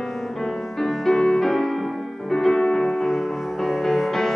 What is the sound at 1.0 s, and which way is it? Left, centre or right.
Music, centre.